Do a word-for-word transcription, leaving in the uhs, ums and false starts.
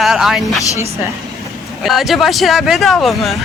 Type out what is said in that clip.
Eğer aynı kişiyse. Acaba şeyler bedava mı?